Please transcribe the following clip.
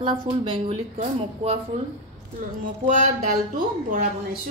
ফুল বেংগলীত কয় মকুৱা ফুল, মকুৱা ডালটো বৰা বনাইছোঁ।